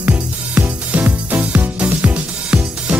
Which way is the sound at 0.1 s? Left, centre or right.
Right.